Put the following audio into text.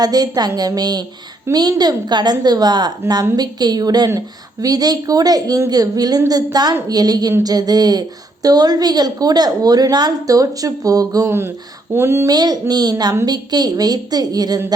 அதே தங்கமே, மீண்டும் கடந்து வா நம்பிக்கையுடன். விதை கூட இங்கு விழுந்து தான் எழுகின்றது. தோல்விகள் கூட ஒரு நாள் தோற்று போகும். உன்மேல் நீ நம்பிக்கை வைத்து இருந்தால்.